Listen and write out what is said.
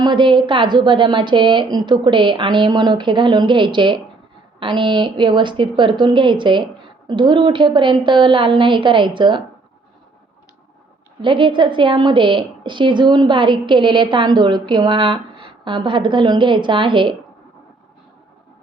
मध्ये काजू बदामाचे तुकडे आणि मनुके घालून घ्यायचे आणि व्यवस्थित परतून घ्यायचे. धूर उठेपर्यंत लाल नाही करायचं. लगेचच यामध्ये शिजवून बारीक केलेले तांदूळ किंवा भात घालून घ्यायचा आहे.